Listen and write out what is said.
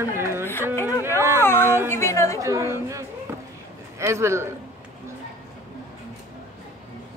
I don't know. Give me another clue. It's with.